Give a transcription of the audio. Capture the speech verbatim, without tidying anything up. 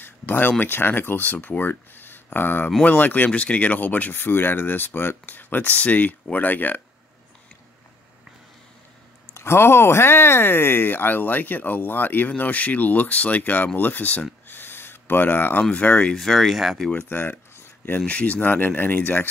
Biomechanical support. Uh, more than likely, I'm just gonna get a whole bunch of food out of this, but let's see what I get. Oh, hey! I like it a lot, even though she looks like uh, Maleficent. But uh, I'm very, very happy with that. And she's not in any decks.